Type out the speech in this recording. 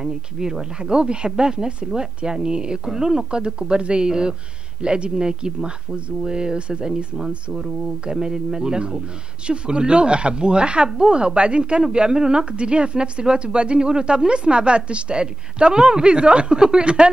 يعني كبير ولا حاجة، هو بيحبها في نفس الوقت يعني. كلهم نقاد الكبار زي الأديب نجيب محفوظ واستاذ أنيس منصور وجمال الملاخ شوف كل دول كلهم احبوها. احبوها، وبعدين كانوا بيعملوا نقد ليها في نفس الوقت، وبعدين يقولوا طب نسمع بقى التشتقري، طب ما هم بيزعقوا ويغنوا.